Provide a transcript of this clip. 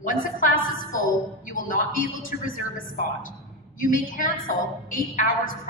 Once a class is full, you will not be able to reserve a spot. You may cancel 8 hours